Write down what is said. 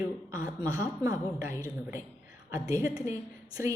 ഒരു മഹാത്മാവ് ഉണ്ടായിരുന്നു ഇവിടെ. അദ്ദേഹത്തിന് ശ്രീ.